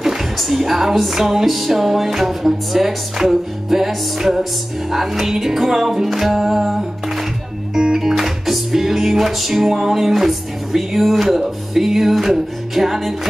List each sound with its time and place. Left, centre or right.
0.0 s music: centre